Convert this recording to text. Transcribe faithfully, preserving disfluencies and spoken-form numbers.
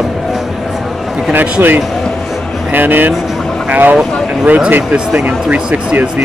You can actually pan in, out, and rotate this thing in three sixty as the